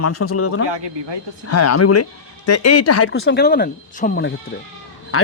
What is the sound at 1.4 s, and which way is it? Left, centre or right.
Speech, left.